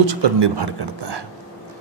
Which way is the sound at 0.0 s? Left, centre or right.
Right.